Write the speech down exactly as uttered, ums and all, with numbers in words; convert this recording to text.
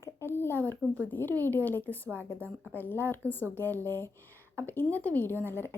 എല്ലാവർക്കും പുതിയൊരു വീഡിയോയിലേക്ക് സ്വാഗതം. അപ്പോൾ എല്ലാവർക്കും സുഖമല്ലേ? അപ്പോൾ ഇന്നത്തെ വീഡിയോ നല്ലൊരു.